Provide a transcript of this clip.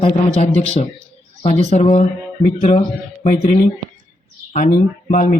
कार्यक्रमाचे अध्यक्ष, माझे सर्व मित्र मैत्रिणी आणि बालमित्र.